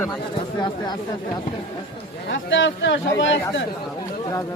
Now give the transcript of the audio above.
আস্তে আস্তে আস্তে আস্তে আস্তে আস্তে আস্তে সবাই আস্তে।